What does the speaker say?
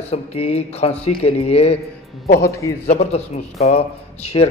किस्म की खांसी के लिए बहुत ही ज़बरदस्त नुस्खा शेयर।